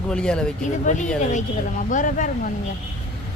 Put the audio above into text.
வெளியால வைக்கிறது. இது வெளியில வைக்கிறதம்மா. வேற பாருங்க நீங்க.